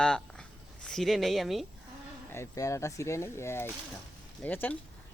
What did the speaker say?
ছিঁড়ে নেই আমি, এই পেয়ারাটা ছিঁড়ে নেই। এই তো দেখেছেন।